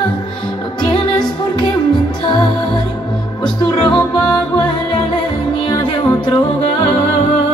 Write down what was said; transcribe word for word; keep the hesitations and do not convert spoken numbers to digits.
No tienes por qué inventar, pues tu ropa huele a leña de otro hogar.